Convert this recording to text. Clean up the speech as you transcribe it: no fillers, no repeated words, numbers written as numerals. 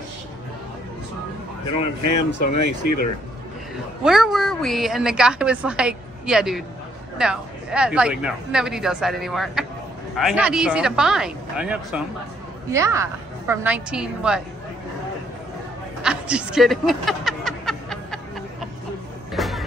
They don't have hams on ice either. Where were we? And the guy was like, yeah, dude, no. He's like, no. Nobody does that anymore. It's not easy to find. I have some. Yeah. From 19 what? I'm just kidding.